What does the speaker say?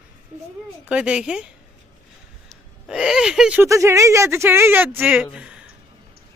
কই দেখি, সুতো ছেড়েই যাচ্ছে, ছেড়েই যাচ্ছে।